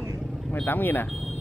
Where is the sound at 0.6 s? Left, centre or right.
Left.